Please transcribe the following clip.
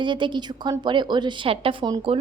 যেতে কিছুক্ষণ পরে ওর স্যারটা ফোন করল।